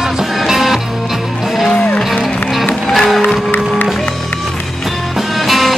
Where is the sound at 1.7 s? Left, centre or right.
Left.